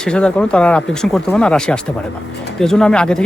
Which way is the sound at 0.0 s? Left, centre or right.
Centre.